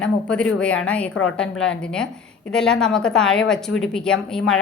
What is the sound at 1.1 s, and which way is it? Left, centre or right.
Speech, left.